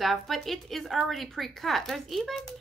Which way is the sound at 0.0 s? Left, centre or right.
Centre.